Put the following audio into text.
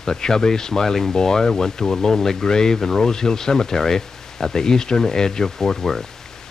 The chubby, smiling boy went to a lonely grave in Rose Hill Cemetery at the eastern edge of Fort Worth.